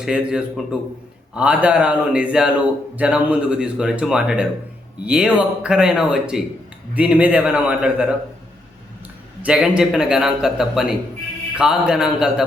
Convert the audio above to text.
Share చేసుకుంటూ ఆధారాలు నిజాలు జనం ముందుకు తీసుకొని వచ్చి మాట్లాడారు. ఏ ఒక్కరైనా వచ్చి దీని మీద ఏమైనా మాట్లాడతారా? జగన్ చెప్పిన గణాంకాలు తప్పని, గణాంకాలు తప్ప.